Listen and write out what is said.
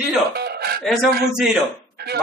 Eso es Muchiro.